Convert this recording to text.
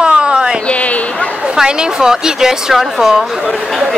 Yay. Finding for eat restaurant for.